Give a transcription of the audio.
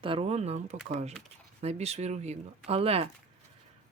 Таро нам покажуть. Найбільш вірогідно. Але